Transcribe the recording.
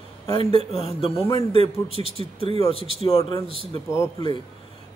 And the moment they put 63 or 60 odd runs in the power play,